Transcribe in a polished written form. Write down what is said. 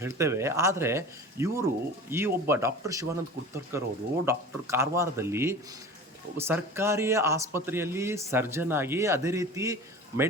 ಹೇಳ್ತೇವೆ. ಆದರೆ ಇವರು ಈ ಒಬ್ಬ ಡಾಕ್ಟರ್ ಶಿವಾನಂದ್ ಕುಡ್ತಲ್ಕರ್ ಅವರು ಡಾಕ್ಟರ್ ಕಾರವಾರದಲ್ಲಿ ಸರ್ಕಾರಿ ಆಸ್ಪತ್ರೆಯಲ್ಲಿ ಸರ್ಜನ್ ಆಗಿ, ಅದೇ ರೀತಿ.